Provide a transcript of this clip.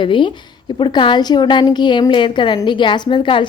ఇప్పుడు కాల్చి ఇవ్వడానికి ఏం లేదు కదండి, గ్యాస్ మీద కాల్చి.